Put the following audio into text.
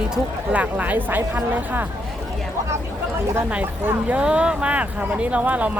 มีทุกหลากหลายสายพันธุ์เลยค่ะ ดูด้านในคนเยอะมากค่ะ วันนี้เราว่าเรามา